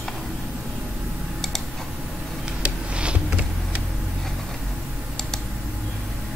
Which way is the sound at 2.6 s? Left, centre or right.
Centre.